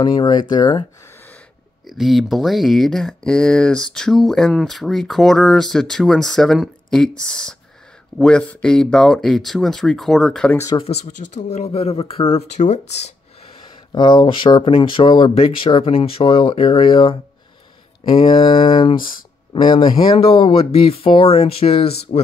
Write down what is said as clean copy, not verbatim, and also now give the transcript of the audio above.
Right there. The blade is 2 3/4 to 2 7/8 with about a 2 3/4 cutting surface with just a little bit of a curve to it. A little sharpening choil or big sharpening choil area. And man, the handle would be 4 inches with